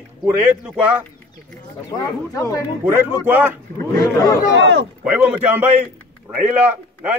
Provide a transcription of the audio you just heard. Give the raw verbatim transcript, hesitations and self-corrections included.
Kura yetu ni kwa kura yetu ni kwa kwa hivyo Mutyambai, Raila nani.